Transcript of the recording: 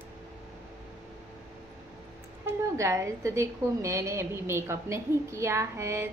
Hello guys, तो देखो मैंने अभी मेकअप नहीं किया है।